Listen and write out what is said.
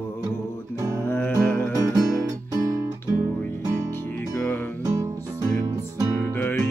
うな吐息が切ない。